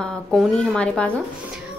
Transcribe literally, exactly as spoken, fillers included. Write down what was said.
कोनी हमारे पास।